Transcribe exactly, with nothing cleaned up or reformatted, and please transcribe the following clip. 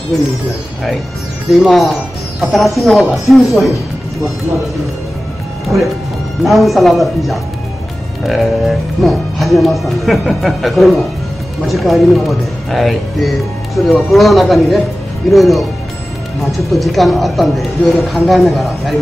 すごい人気なんです。はい。で、今新しいの方が新商品。すみません、まだすみません。これナンサラダピザ。えもう始めましたんで、これも持ち帰りの方で、ー、はい。でそれはコロナの中にね、いろいろ、まあ、ちょっと時間あったんで、いろいろ考えながらやり。